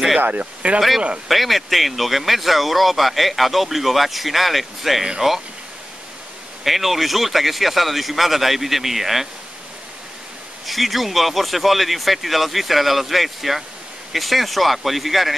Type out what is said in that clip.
Sanitario. Premettendo che mezza Europa è ad obbligo vaccinale zero e non risulta che sia stata decimata da epidemie, ci giungono forse folle di infetti dalla Svizzera e dalla Svezia? Che senso ha qualificare